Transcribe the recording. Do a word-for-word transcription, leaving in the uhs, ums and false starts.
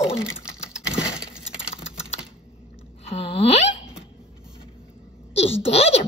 Huh? Is that a